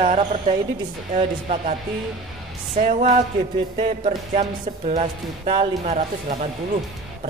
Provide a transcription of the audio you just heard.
Raperda ini disepakati sewa GBT per jam 11.580.000 per